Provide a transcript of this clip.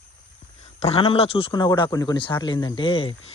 ప్రాణంలా చూసుకున్నా కూడా కొన్ని కొన్నిసార్లు ఏంటంటే